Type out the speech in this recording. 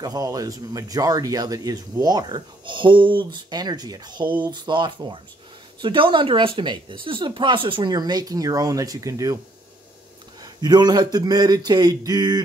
Alcohol is, majority of it is water, holds energy. It holds Thoughtforms. So don't underestimate this. This is a process when you're making your own that you can do. You don't have to meditate, dude.